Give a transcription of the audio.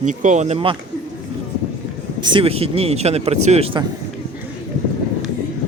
Нікого нема. Всі вихідні, нічого не працюєш, так?